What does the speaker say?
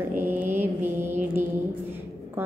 ABD.